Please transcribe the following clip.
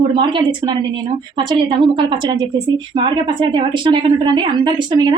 3 మామిడికాయలు తెచ్చుకున్నానండి నేను. పచ్చడి చేద్దాము, ముక్కలు పచ్చడి అని చెప్పేసి. మామిడికాయ పచ్చడి అంటే ఎవరికి ఇష్టం లేకుండా ఉంటుందండి, అందరికి ఇష్టమే కదా.